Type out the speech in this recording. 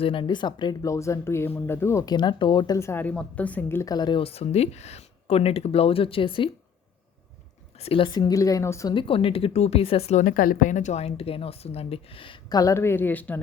అండి, separate blouse అంటూ ఏముండదు, ఓకేనా? టోటల్ శారీ మొత్తం సింగిల్ కలరే వస్తుంది. కొన్నిటికి బ్లౌజ్ వచ్చేసి ఇలా సింగిల్గా అయినా వస్తుంది, కొన్నిటికి టూ పీసెస్లోనే కలిపైన జాయింట్గా అయినా వస్తుందండి. Colour variation.